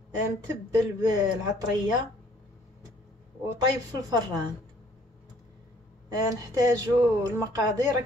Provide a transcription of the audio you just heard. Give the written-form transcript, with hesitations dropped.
متبل بالعطريه وطيب في الفران. نحتاجو المقادير.